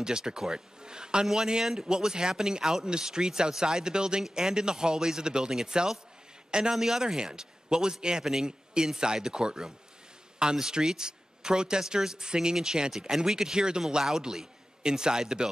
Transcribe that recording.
District Court. On one hand, what was happening out in the streets outside the building and in the hallways of the building itself, and on the other hand, what was happening inside the courtroom. On the streets, protesters singing and chanting, and we could hear them loudly inside the building.